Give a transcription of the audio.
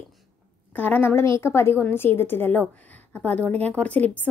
കാരണം നമ്മൾ മേക്കപ്പ് അധികം ഒന്നും ചെയ്തിട്ടില്ലല്ലോ. അപ്പോൾ അതുകൊണ്ട് ഞാൻ കുറച്ച് ലിപ്സ്.